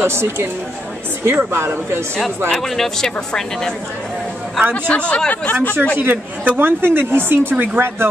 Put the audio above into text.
So she can hear about him, because she was like, I want to know if she ever friended him. I'm sure she did. The one thing that he seemed to regret, though,